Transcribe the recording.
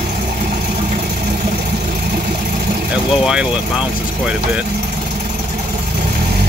At low idle, it bounces quite a bit.